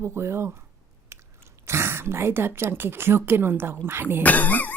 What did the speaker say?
보고요. 참 나이답지 않게 귀엽게 논다고 많이 해요.